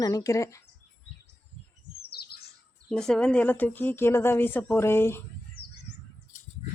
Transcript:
நினைக்கிறேன். இந்த செவ்வந்தியெல்லாம் தூக்கி கீழே தான் வீச போகிறேன்.